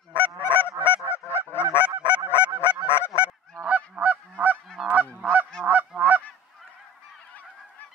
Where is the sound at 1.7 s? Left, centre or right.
Left.